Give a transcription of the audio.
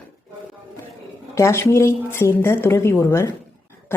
காஷ்மீரைச் சேர்ந்த துறவி ஒருவர்.